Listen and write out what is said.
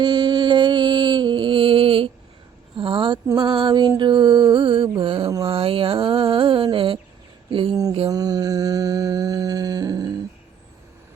ஆத்மாவின் ரூபமாயான லிங்கம்.